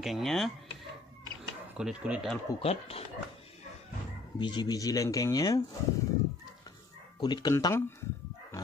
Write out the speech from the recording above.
Lengkengnya, kulit-kulit alpukat, biji-biji lengkengnya, kulit kentang.